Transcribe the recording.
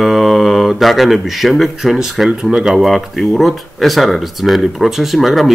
დაყენების შემდეგ ჩვენ ის ხელით უნდა გავააქტიუროთ. ეს არ არის ძნელი პროცესი, მაგრამ.